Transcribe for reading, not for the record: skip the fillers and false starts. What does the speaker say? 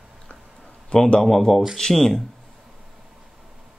Vamos dar uma voltinha.